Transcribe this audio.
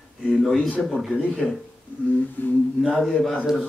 Y lo hice porque dije, nadie va a hacer esos